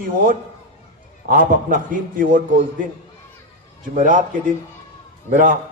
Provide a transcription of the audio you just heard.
Vote, आप अपना कीमती वोट को उस दिन जुमेरात के दिन मेरा।